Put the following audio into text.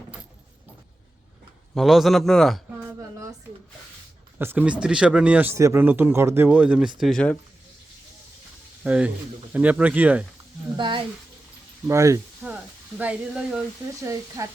ভালো আছেন আপনারা? হ্যাঁ, ভালো আছি। আজকে মিস্ত্রি সাহেবরা নিয়ে আসছি, আপনার নতুন ঘর দেবো। এই যে মিস্ত্রি সাহেব, এই ইনি আপনার কি হয়? বাই। ভাই। হ্যাঁ, বাইরে লই হইছে সেই খাট।